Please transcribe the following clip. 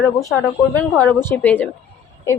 বসে অর্ডার করবেন, ঘরে বসে পেয়ে যাবেন।